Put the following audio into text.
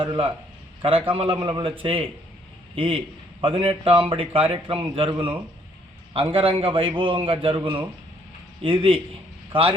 కరకమలములచే ఈ 18 కార్యక్రమం జరుగును. అంగరంగ వైభవంగా జరుగును. ఇది.